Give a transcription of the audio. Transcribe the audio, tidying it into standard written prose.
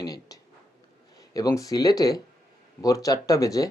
এবং সিলেটে ভোর 4টা বেজে।